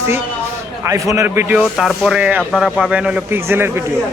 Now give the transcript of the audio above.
আইফোনের ভিডিও, তারপরে আপনারা পাবেন হলো পিক্সেলের ভিডিও।